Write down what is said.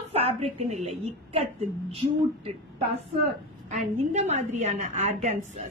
ஃபேப்ரிக்னு இல்லை, ikat, Jude, tussar and இந்த மாதிரியான ஆர்கன்ஸ்.